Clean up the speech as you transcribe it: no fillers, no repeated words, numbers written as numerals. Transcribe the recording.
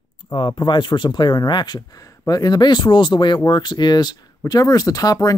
Provides for some player interaction. But in the base rules, the way it works is whichever is the top ranked